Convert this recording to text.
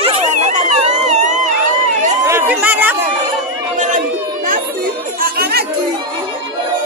Madam.